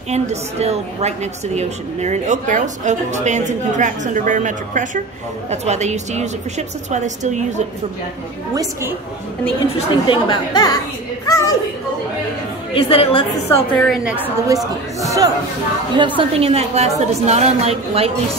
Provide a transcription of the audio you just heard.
And distilled right next to the ocean. They're in oak barrels. Oak expands and contracts under barometric pressure. That's why they used to use it for ships. That's why they still use it for whiskey. And the interesting thing about that is that it lets the salt air in next to the whiskey. So you have something in that glass that is not unlike lightly